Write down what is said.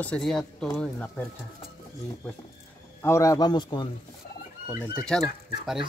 Sería todo en la percha. Y pues ahora vamos con el techado, ¿les parece?